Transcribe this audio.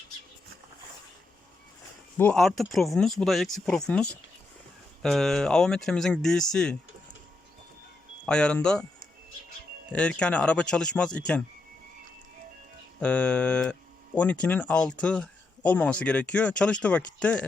Bu artı profumuz, bu da eksi profumuz. Avometremizin DC ayarında eğer ki hani araba çalışmaz iken 12'nin altı olmaması gerekiyor. Çalıştığı vakitte.